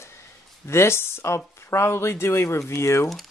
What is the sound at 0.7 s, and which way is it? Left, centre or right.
Speech, left.